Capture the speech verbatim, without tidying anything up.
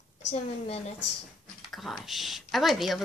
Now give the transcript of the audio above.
Seven minutes. Gosh, I might be able.